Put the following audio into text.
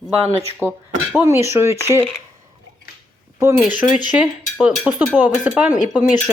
Баночку, помішуючи, поступово висипаємо і помішуємо.